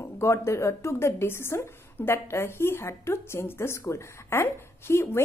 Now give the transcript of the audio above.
Took the decision that he had to change the school, and he went.